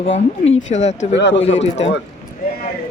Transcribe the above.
Ну, мені фіолетовий колір іде.